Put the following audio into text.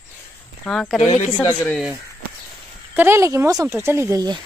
हाँ, करेले की सब्जी लग रही है। करेले की मौसम तो चली गई है।